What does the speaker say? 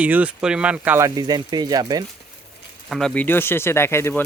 Huge পরিমাণ colour design পেয়ে যাবেন। আমরা ভিডিও শেষে দেখাই দেব।